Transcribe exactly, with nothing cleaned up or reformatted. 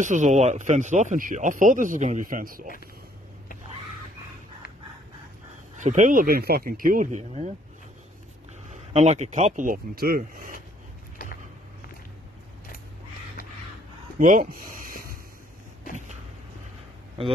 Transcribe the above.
This is all like fenced off and shit. I thought this was gonna be fenced off. So people have been fucking killed here, man. And like a couple of them too. Well, as